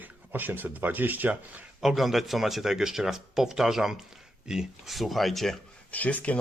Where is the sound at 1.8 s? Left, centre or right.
Centre.